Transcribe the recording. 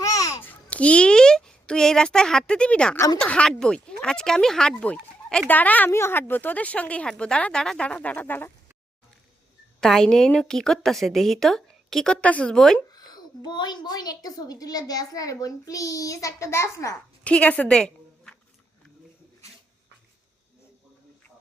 কি, তুই এই রাস্তায় হাঁটতে দিবি না? আমি তো হাঁটবই, আজকে আমি হাঁটবই। এই দাঁড়া, আমিও হাঁটবো, তোদের সঙ্গেই হাঁটবো। দাঁড়া দাঁড়া দাঁড়া দাঁড়া দাঁড়া। তাই নেই কি করতাছে দেহি তো, কি করতাছিস বোন? বোন বোন, একটা ছবি তুলে দেস না রে বোন, প্লিজ একটা দেস না। ঠিক আছে দে।